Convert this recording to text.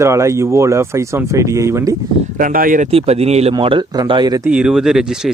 இவோல 575 DI வண்டி, 2017 model, 2020 registration.